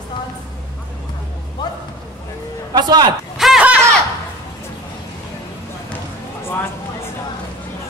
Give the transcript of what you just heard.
Last one. One.